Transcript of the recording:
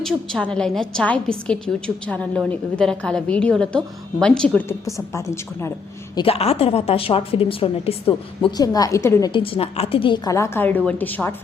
YouTube channel అయిన చాయ్ biscuit YouTube ఛానల్లోని వివిధ రకాల వీడియోలతో మంచి గుర్తింపు సంపాదించుకున్నాడు. ఇక ఆ తర్వాత షార్ట్ ఫిలిమ్స్లో నటిస్తూ ముఖ్యంగా ఇతడు నటించిన అతిథి కళాకారుడు వంటి షార్ట్